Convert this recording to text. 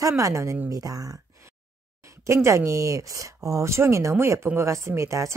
3만원입니다. 굉장히 수형이 너무 예쁜 것 같습니다.